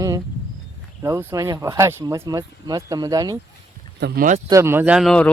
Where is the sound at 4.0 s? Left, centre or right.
Right.